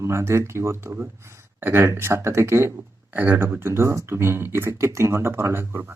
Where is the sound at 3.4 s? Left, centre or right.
Right.